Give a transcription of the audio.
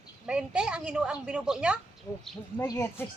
20 ang binubo niya? May get.